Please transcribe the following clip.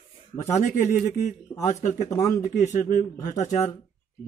बचाने के लिए जो कि आजकल के तमाम जो कि इसमें भ्रष्टाचार।